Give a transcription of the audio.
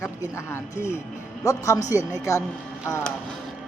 ครับกินอาหารที่ลดความเสี่ยงในการ